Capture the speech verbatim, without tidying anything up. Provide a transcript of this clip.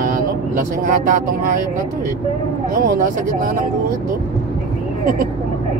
Ano, lasing ata tong hayop na to eh. Alam mo, nasa gitna ng guhit to.